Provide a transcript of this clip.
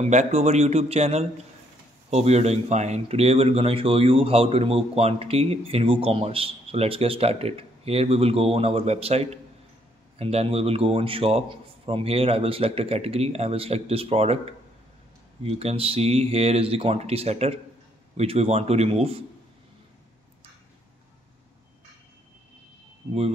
Welcome back to our YouTube channel. Hope you are doing fine. Today we're gonna show you how to remove quantity in WooCommerce. So let's get started. Here we will go on our website and then we will go on shop. From here I will select a category. I will select this product. You can see here is the quantity setter which we want to remove. We